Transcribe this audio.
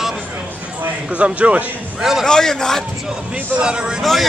Because I'm Jewish. Really? No, you're not. So the people that are in here.